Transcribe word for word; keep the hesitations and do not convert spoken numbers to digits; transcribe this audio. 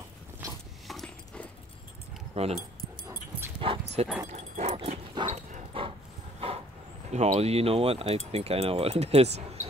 Ronan. Sit. Oh, you know what? I think I know what it is.